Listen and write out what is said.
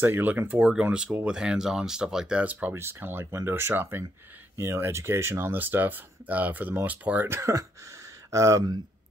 That you're looking for, going to school with hands-on stuff like that. It's probably just kind of like window shopping, you know, education on this stuff for the most part.